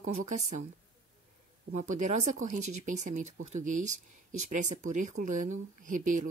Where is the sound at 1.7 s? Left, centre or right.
Right.